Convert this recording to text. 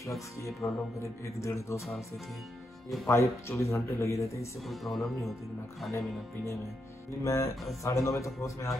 Reflux की ये problem करीब 1-1.5-2 साल से थी। ये पाइप 24 घंटे लगी रहती है, इससे कोई प्रॉब्लम नहीं होती, ना खाने में ना पीने में। मैं 9:30 बजे तक होश में आ।